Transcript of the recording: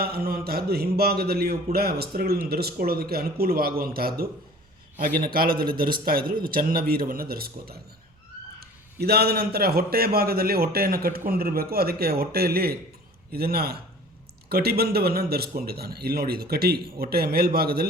ಅನ್ನುವಂತಹದ್ದು ಹಿಂಭಾಗದಲ್ಲಿಯೂ ಕೂಡ ವಸ್ತ್ರಗಳನ್ನು ಧರಿಸ್ಕೊಳ್ಳೋದಕ್ಕೆ ಅನುಕೂಲವಾಗುವಂತಹದ್ದು. ಆಗಿನ ಕಾಲದಲ್ಲಿ ಧರಿಸ್ತಾ ಇದ್ದರು. ಇದು ಚನ್ನವೀರವನ್ನು ಧರಿಸ್ಕೋತಾ ಇದ್ದಾನೆ. ಇದಾದ ನಂತರ ಹೊಟ್ಟೆಯ ಭಾಗದಲ್ಲಿ ಹೊಟ್ಟೆಯನ್ನು ಕಟ್ಕೊಂಡಿರಬೇಕು. ಅದಕ್ಕೆ ಹೊಟ್ಟೆಯಲ್ಲಿ ಇದನ್ನು ಕಟಿಬಂಧವನ್ನು ಧರಿಸ್ಕೊಂಡಿದ್ದಾನೆ. ಇಲ್ಲಿ ನೋಡಿ, ಇದು ಕಟಿ ಹೊಟ್ಟೆಯ ಮೇಲ್ಭಾಗದಲ್ಲಿ.